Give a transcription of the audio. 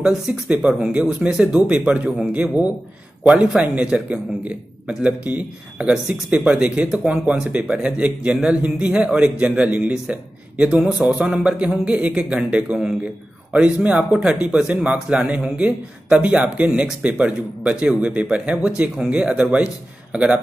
Total 6 paper होंगे, उसमें से 2 पेपर जो होंगे वो क्वालिफाइंग नेचर के होंगे। मतलब कि अगर 6 पेपर देखें तो कौन कौन से पेपर है, एक जनरल हिंदी है और एक जनरल इंग्लिश है। ये दोनों 100-100 नंबर के होंगे, एक एक घंटे के होंगे और इसमें आपको 30% मार्क्स लाने होंगे, तभी आपके नेक्स्ट पेपर जो बचे हुए पेपर है वो चेक होंगे। अदरवाइज अगर आप